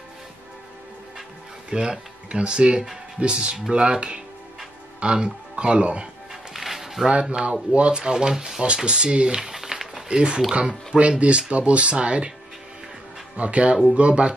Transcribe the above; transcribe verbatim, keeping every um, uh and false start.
Okay, you can see this is black and color. Right now, what I want us to see, if we can print this double side. Okay, we'll go back.